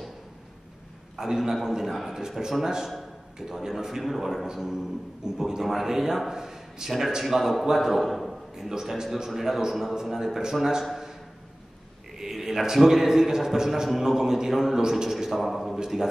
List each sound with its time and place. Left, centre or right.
1.1 s a man's voice: centre
2.1 s a man's voice: centre
5.6 s a man's voice: centre
7.2 s a man's voice: centre
8.6 s a man's voice: centre
12.2 s a man's voice: centre